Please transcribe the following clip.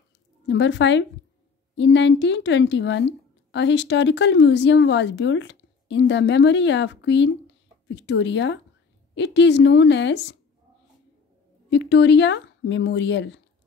Number 5. In 1921, a historical museum was built in the memory of Queen Victoria. It is known as Victoria Memorial.